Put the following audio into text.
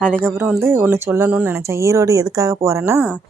அதுக்கப்புறம் வந்து ஒன்று சொல்லணும்னு நினச்சேன். ஈரோடு எதுக்காக போகிறேன்னா,